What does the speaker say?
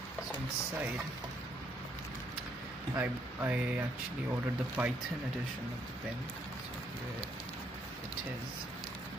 So inside, I actually ordered the Python edition of the pen. So here it is.